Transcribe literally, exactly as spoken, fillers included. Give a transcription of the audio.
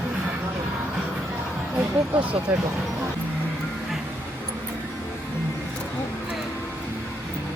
어, 뽑혔어, 대박.